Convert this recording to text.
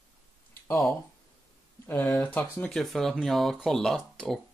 Ja. Tack så mycket för att ni har kollat och.